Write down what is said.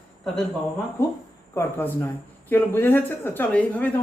তাদের বাবা মা খুব কর্কশ নয়। কি হলো, বোঝা যাচ্ছে তো? চলো এইভাবে।